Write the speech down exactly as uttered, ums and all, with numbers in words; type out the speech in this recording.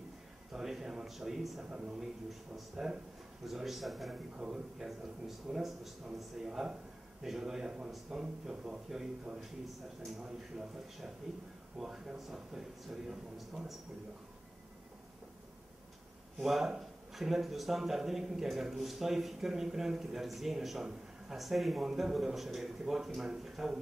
تاریخ احمدشاهی، سفرنامه جورج فاستر، گزارش سلطنت کابل که از الفینستون است، بستان سیاحه، نژادهای افغانستان، جغرافیای تاریخی سرزمین‌های خلافت شرقی و آخرا ساختار اقتصادی افغانستان از پولیاکوف. و خدمت دوستان تقدیم می‌کنیم که اگر دوستای فکر می‌کنند که در ذهنشان اثری مانده بوده باشه به ارتباط منطقه و.